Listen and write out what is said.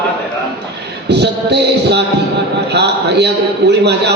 सत्तेसाठी हा या ओळी माझ्या.